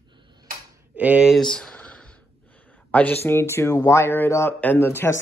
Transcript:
is I just need to wire it up and the test